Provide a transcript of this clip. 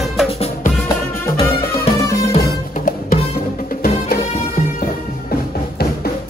(no speech)